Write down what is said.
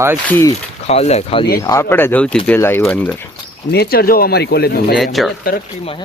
આખી ખાલે ખાલી. આપણે સૌથી પેલા આવ્યા અંદર. નેચર જો અમારી કોલેજ. નેચર.